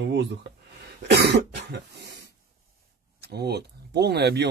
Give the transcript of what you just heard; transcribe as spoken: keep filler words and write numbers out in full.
Воздуха. Вот. Полный объем.